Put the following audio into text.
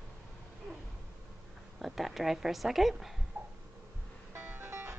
Let that dry for a second.